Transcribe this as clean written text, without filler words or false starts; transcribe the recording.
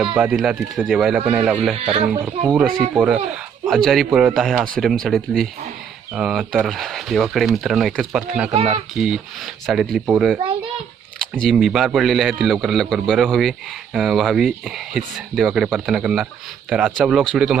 डब्बा दिला, तिथलं जेवायला पण नाही लावलं, कारण भरपूर अशी पोरं आजारी पडत आहे आश्रम शाळेतली. तर देवाकडे मित्रांनो एकच प्रार्थना करणार की शाळेतली पोरं जी बिमार पडलेली आहे ती लवकरात लवकर बरं व्हावी, हीच देवाकडे प्रार्थना करणार. तर आजचा ब्लॉग्स व्हिडिओ तुम्हाला.